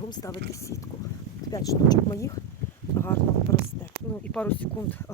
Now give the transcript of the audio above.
Ставити сітку. 5 штучок моїх гарно росте. Ну і пару секунд.